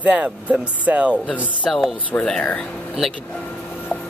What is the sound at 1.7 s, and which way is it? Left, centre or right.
Speech, centre.